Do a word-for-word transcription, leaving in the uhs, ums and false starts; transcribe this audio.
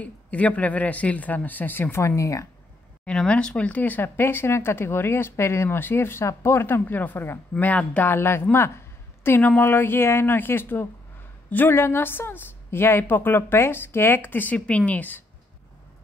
Οι δύο πλευρές ήλθαν σε συμφωνία. Οι Ηνωμένες Πολιτείες απέσυραν κατηγορίες περί δημοσίευσης απόρριτων πληροφοριών με αντάλλαγμα την ομολογία ενοχής του Τζούλιαν Ασάνζ για υποκλοπές και έκτηση ποινής.